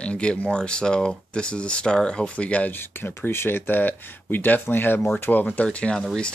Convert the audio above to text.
and get more. So this is a start. Hopefully you guys can appreciate that. We definitely have more 12 and 13 on the restock.